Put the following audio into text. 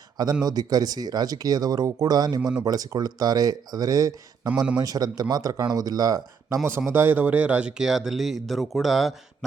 ಅದನ್ನು ಧಿಕ್ಕರಿಸಿ. ರಾಜಕೀಯದವರು ಕೂಡ ನಿಮ್ಮನ್ನು ಬಳಸಿಕೊಳ್ಳುತ್ತಾರೆ, ಆದರೆ ನಮ್ಮನ್ನು ಮನುಷ್ಯರಂತೆ ಮಾತ್ರ ಕಾಣುವುದಿಲ್ಲ. ನಮ್ಮ ಸಮುದಾಯದವರೇ ರಾಜಕೀಯದಲ್ಲಿ ಇದ್ದರೂ ಕೂಡ.